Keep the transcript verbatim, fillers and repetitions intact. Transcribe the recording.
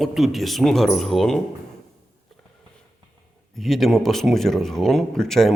Отут є смуга розгону. Їдемо по смузі розгону, включаємо.